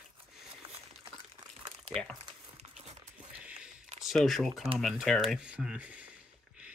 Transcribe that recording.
Yeah. Social commentary.